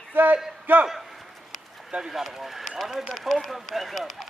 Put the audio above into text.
Set, go! Debbie got it one. Oh no, Nicole comes back up.